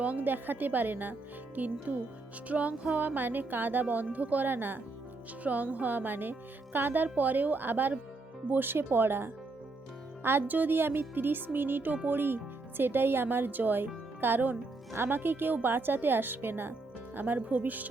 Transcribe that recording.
Strong দেখাতে পারে না, কিন্তু স্ট্রং হওয়া মানে কাঁদা বন্ধ করা না। স্ট্রং হওয়া মানে কাঁদার পরেও আবার বসে পড়া। আজ যদি আমি 30 মিনিটও পড়ি, সেটাই আমার জয়, কারণ আমাকে কেউ বাঁচাতে আসবে না। আমার ভবিষ্যৎ।